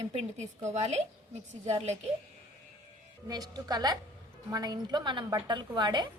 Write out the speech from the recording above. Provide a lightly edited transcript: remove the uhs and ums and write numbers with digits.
పిండి తీసుకోవాలి మిక్సీ జార్లోకి. నెక్స్ట్ కలర్ మన ఇంట్లో మనం బట్టలకు వాడే.